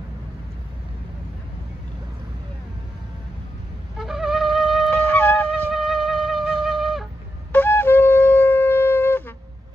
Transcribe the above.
(no speech)